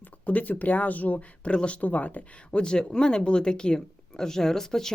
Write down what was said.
Куди цю пряжу прилаштувати. Отже, у мене були такі вже розпочаті.